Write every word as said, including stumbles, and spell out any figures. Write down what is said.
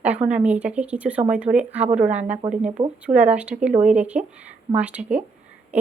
এখন আমি এটাকে কিছু সময় ধরে আবারও রান্না করে নেব। চুলার আঁচটাকে লোয়ে রেখে মাছটাকে।